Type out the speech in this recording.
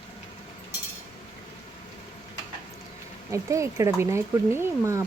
అయితే ఇక్కడ వినాయకుడిని మా